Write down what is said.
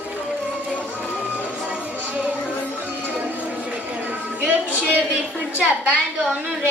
Gökçe bir fırça, ben de onun.